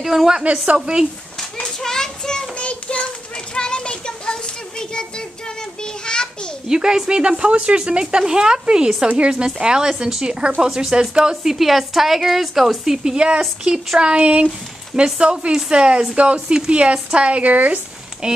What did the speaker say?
Doing what, Miss Sophie? We're trying to make them poster because they're gonna be happy. You guys made them posters to make them happy. So here's Miss Alice, and her poster says, "Go CPS Tigers, go CPS, keep trying." Miss Sophie says, "Go CPS Tigers."